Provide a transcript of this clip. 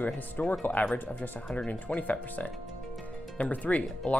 A historical average of just 125%. Number three,